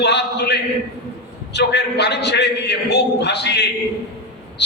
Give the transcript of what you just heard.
হাত তুলে চোখের পানি ছেড়ে দিয়ে বুক ভাসিয়ে।